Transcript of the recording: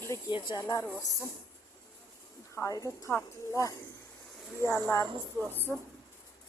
Hayırlı geceler olsun. Hayırlı tatlılar rüyalarınız olsun.